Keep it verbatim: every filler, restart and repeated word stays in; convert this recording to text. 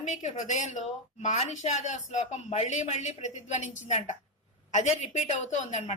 వాల్మీకి హృదయంలో మానిషాద శ్లోకం మళ్ళీ మళ్ళీ ప్రతిధ్వనించిందంట. అదే రిపీట్ అవుతూ ఉందన్నమాట.